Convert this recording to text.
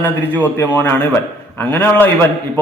തിരിച്ചു കൊത്തിയ മോനാണ് ഇവൻ. അങ്ങനെയുള്ള ഇവൻ ഇപ്പൊ